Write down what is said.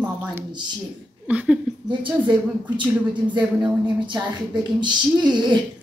مامانی شیر. نه، چون زبون کوچولو بودیم، زبونمون نمی‌چرخید بگیم شیر.